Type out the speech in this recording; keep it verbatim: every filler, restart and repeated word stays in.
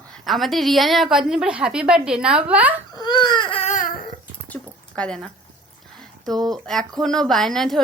আমাদের রিয়ানের আর কদিন পরে হ্যাপি বার্থডে না বাবা? চুপ, কাঁদে না। তো এখনো বায়না ধরে।